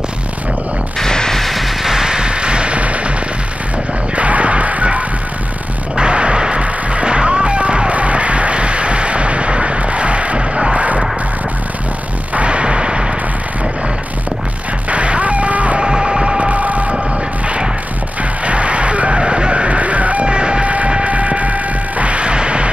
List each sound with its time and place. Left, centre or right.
1.0 s a sound: centre
1.4 s music: centre; by 3.0 s right
4.1 s music: right
5.9 s music: right
12.4 s a sound: right
14.9 s music: right
15.8 s a sound: centre; by 16.9 s right
18.4 s music: right
20.2 s music: right
20.6 s mains hum: right
20.9 s music: right